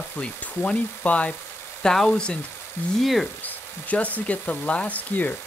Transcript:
Roughly 25,000 years just to get the last gear.